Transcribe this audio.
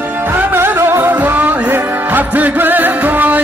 Emel olayı, hafte.